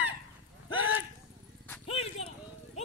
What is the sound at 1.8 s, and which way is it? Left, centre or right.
Clip-clop, left.